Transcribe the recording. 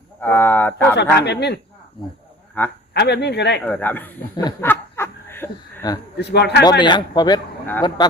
ตาม โทรสอบถามแอดมิน ฮะ ถามแอดมินก็ได้ เออถาม จะสิบอกทาง บ่เป็นหยังพ่อเพชรเพิ่นปัก